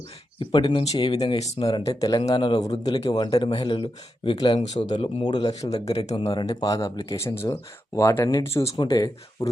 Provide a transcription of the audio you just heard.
ఇప్పటి నుంచి ఏ విధంగా ఇస్తున్నారంటే తెలంగాణలో వృద్ధులకి, ఒంటరి మహిళలు, వికలాంగ సోదరులు 3 లక్షల దగ్గర అయితే ఉన్నారండి పాత అప్లికేషన్స్. వాటన్నిటి చూసుకుంటే.